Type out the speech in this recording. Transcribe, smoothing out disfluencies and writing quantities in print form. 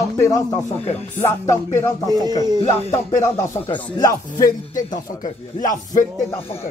Tempérance dans son cœur, la tempérance dans son cœur, la tempérance dans son cœur, la vérité dans son cœur, la vérité dans son cœur.